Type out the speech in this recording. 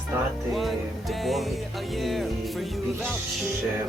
Стати в любові і більше.